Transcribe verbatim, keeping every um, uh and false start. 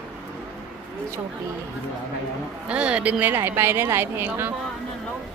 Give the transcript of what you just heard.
โชคดี เออ ดึงหลาย ๆ ใบได้หลายเพลงเอา เราก็นั่นเรา